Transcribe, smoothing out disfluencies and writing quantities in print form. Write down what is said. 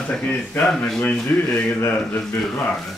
Tachì ëd carn, guain dù e del burlà.